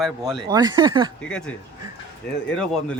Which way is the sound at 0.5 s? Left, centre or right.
Centre.